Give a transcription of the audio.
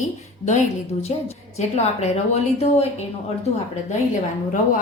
દહીં લીધું છે. જેટલો આપણે રવો લીધો હોય એનું અડધું આપણે દહીં લેવાનું. રવો.